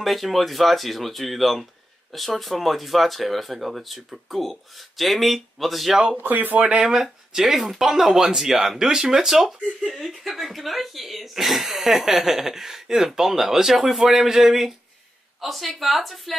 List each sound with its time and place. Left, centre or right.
0.0 s speech: centre
6.1 s speech: right
6.8 s speech: centre
15.4 s speech: centre